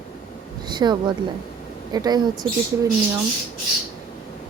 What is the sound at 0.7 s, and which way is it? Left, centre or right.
Speech, centre.